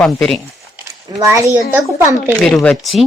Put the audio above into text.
పంపిరి. వారి యొద్దకు పంపిరి. వీరు వచ్చి.